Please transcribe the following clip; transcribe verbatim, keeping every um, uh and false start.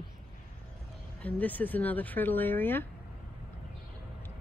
And this is another Fritillaria.